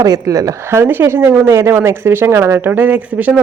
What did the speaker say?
അറിയത്തില്ലല്ലോ. അതിനുശേഷം ഞങ്ങൾ നേരെ വന്ന എക്സിബിഷൻ കാണാനായിട്ട്. ഇവിടെ ഒരു എക്സിബിഷൻ.